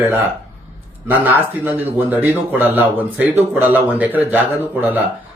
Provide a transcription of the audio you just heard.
ಬೇಡ. ನನ್ನ ಆಸ್ತಿನ ನಿನ್ಗೆ ಒಂದ್ ಅಡಿನೂ ಕೊಡಲ್ಲ, ಒಂದ್ ಸೈಟು ಕೊಡಲ್ಲ, ಒಂದ್ ಎಕರೆ ಜಾಗನೂ ಕೊಡಲ್ಲ.